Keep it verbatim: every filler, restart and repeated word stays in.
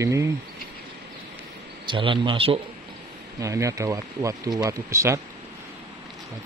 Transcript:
Ini jalan masuk. Nah, ini ada watu-watu besar.